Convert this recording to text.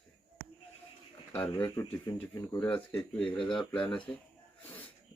তারপরে একটু tiffin tiffin করে আজকে একটু এগরা যাওয়ার প্ল্যান আছে।